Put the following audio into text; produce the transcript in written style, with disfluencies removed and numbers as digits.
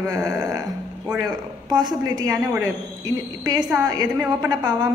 ஒரு பாசிபிலிட்டியான ஒரு பேச எதுவுமே ஓப்பன் அப் ஆகாமல்.